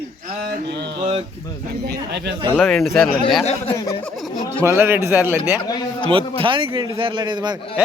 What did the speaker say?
మళ్ళీ రెండు సార్లు అండి, మళ్ళీ రెండు సార్లు అండి, మొత్తానికి రెండు సార్లు అనేది.